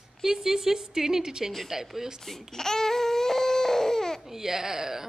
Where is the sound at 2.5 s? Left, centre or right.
Centre.